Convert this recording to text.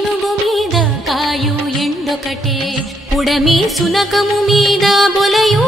మీద కాయు ఎండొకటే, పుడమి సునకము మీద బొలయు.